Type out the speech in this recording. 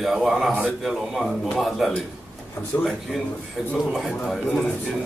Waa anaa hadhay dee, looma hadlaa layidhi, laakiin xigmadu waxay tahay in.